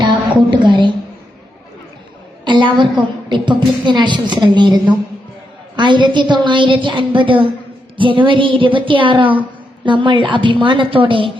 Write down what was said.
കൂട്ടുകാരെ, എല്ലാവർക്കും റിപ്പബ്ലിക് ദിനാശംസകൾ നേരുന്നു. 1950 ജനുവരി 26 നമ്മൾ അഭിമാനത്തോടെ.